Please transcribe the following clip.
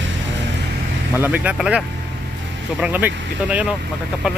Malamig na talaga. Sobrang lamig. Ito na yun, oh. Makakapal na.